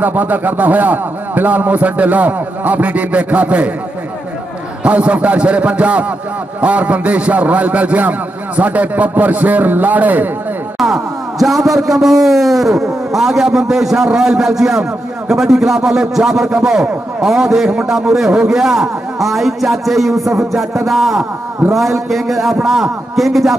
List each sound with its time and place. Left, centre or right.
0.0 s speech: right
4.8 s a man's voice: right
10.8 s a man's voice: centre